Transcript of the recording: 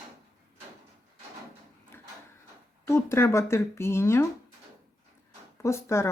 Тут треба терпіння, постаратися.